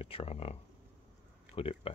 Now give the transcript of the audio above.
Trying to put it back.